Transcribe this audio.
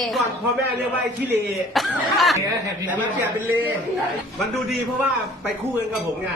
ก่อนพ่อแม่เรียกว่าไอ้ขี้เล แต่มาเปลี่ยนเป็นเล มันดูดีเพราะว่าไปคู่กันกับผมไง